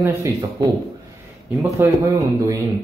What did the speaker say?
확인할 수 있었고, 인버터의 허용 온도인